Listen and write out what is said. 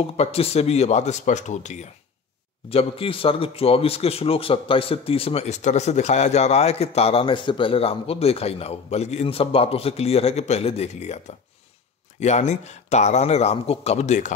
25 से भी ये बात स्पष्ट होती है। जबकि सर्ग 24 के श्लोक 27 से 30 में इस तरह से दिखाया जा रहा है कि तारा ने इससे पहले राम को देखा ही ना हो, बल्कि इन सब बातों से क्लियर है कि पहले देख लिया था। यानी तारा ने राम को कब देखा?